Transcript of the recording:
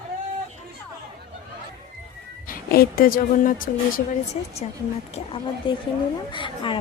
এই তো জগন্নাথ চলে এসে পেরেছে, জগন্নাথকে আবার দেখে নিলাম। আর।